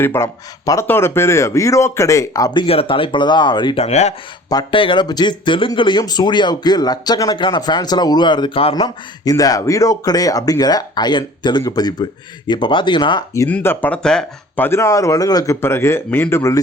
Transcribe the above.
படம். படத்தோட பேர் வீடோக்கடே அப்படிங்கிற தலைப்பில் தான் வெளியிட்டாங்க. பட்டையை கிளப்பிச்சு தெலுங்குலையும் சூர்யாவுக்கு லட்சக்கணக்கான ஃபேன்ஸ் எல்லாம் உருவாகிறதுக்கு காரணம் இந்த வீடோக்கடே அப்படிங்கிற அயன் தெலுங்கு பதிப்பு. இப்போ பார்த்தீங்கன்னா இந்த படத்தை 16 வருடங்களுக்கு பிறகு மீண்டும் ரிலீஸ்.